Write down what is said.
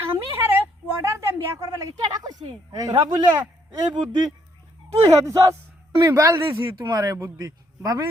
আমি হ্যারে order them বিয়া করবার লাগে, কেডা কইছে? রাবুলে এই বুদ্ধি তুই হে দিছস। আমি বাল দিছি তোমার এই বুদ্ধি ভাবি।